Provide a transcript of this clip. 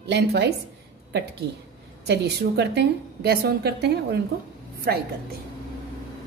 Length wise cut की है। चलिए शुरू करते हैं, गैस ऑन करते हैं और इनको फ्राई करते हैं।